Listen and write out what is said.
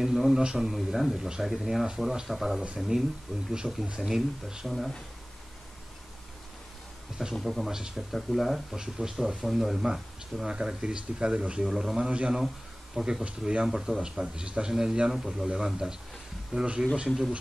No son muy grandes, los hay que tenían aforo hasta para 12.000 o incluso 15.000 personas. Esta es un poco más espectacular, por supuesto al fondo del mar. Esto era una característica de los griegos. Los romanos ya no, porque construían por todas partes. Si estás en el llano, pues lo levantas. Pero los griegos siempre buscaban.